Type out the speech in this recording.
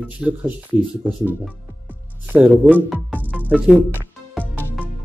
취득하실 수 있을 것입니다. 학습자 여러분, 화이팅!